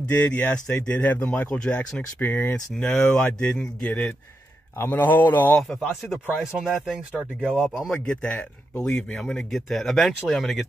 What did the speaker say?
Yes, they did have the Michael Jackson experience. No, I didn't get it. I'm going to hold off. If I see the price on that thing start to go up, I'm going to get that. Believe me, I'm going to get that. Eventually, I'm going to get